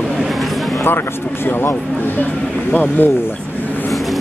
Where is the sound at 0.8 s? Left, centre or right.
Left.